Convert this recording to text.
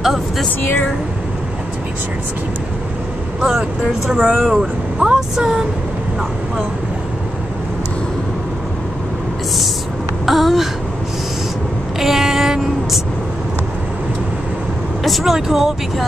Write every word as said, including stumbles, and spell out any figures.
Of this year. I have to make sure it's keeping. Look, there's the road. Awesome. Not well. Yeah. It's um, and it's really cool because.